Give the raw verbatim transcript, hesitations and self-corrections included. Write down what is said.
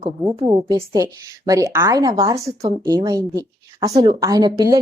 ఒక ఊపు ఊపేస్తే మరి ఆయన వారసత్వం ఏమైంది? అసలు ఆయన పిల్లలు?